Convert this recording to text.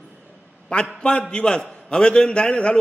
5-5 દિવસ. હવે તો એમ થાય ને સાલું.